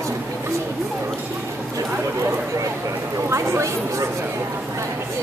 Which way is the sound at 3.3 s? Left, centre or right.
Right.